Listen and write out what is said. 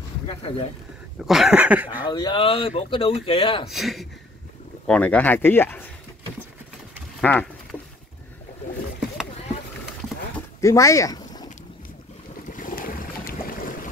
Trời ơi, buộc cái đuôi kìa. Con này có 2 kg à. Ha. Ký mấy à?